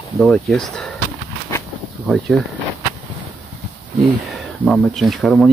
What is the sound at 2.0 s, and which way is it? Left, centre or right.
Speech, centre.